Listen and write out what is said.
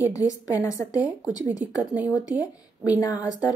ये ड्रेस पहना सकते हैं, कुछ भी दिक्कत नहीं होती है, बिना अस्तर।